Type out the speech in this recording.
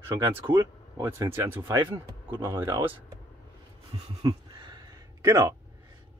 Schon ganz cool. Oh, jetzt fängt sie an zu pfeifen. Gut, machen wir wieder aus. Genau.